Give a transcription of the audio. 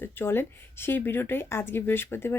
তো চলেন সেই ভিডিওটাই আজকে বৃহস্পতিবার।